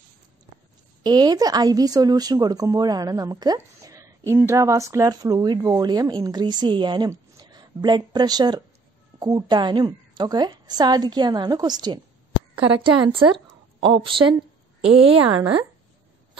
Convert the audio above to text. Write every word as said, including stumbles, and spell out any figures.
ഏത് I V solution കൊടുക്കുമ്പോഴാണ് നമുക്ക് intravascular fluid volume increase ചെയ്യാനും ബ്ലഡ് പ്രഷർ കൂട്ടാനും ഒക്കെ സാധിക്കുക എന്നാണ് question. Correct answer option A ആണ്.